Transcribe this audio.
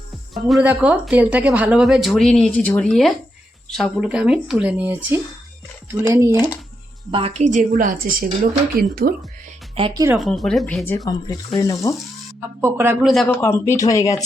সবগুলো দেখো তেলটাকে ভালোভাবে ঝরিয়ে নিয়েছি, ঝরিয়ে সবগুলোকে আমি তুলে নিয়েছি। তুলে নিয়ে বাকি যেগুলো আছে সেগুলোকেও কিন্তু একই রকম করে ভেজে কমপ্লিট করে নেব। সব পকোড়াগুলো দেখো কমপ্লিট হয়ে গেছে।